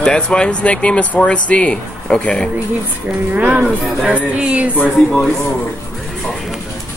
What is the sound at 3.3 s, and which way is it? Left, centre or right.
A woman's voice, right.